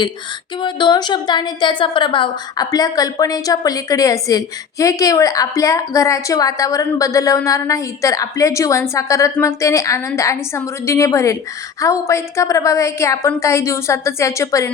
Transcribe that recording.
केवळ दोन शब्द आणि त्याचा प्रभाव आपल्या कल्पनेच्या पलीकडे असेल. हे केवळ आपल्या घराचे वातावरण बदलवणार नाही, तर आपले जीवन सकारात्मकतेने, आनंद आणि समृद्धीने भरेल. हा उपाय इतका प्रभावी आहे की आपण काही दिवसातच याचे परिणाम.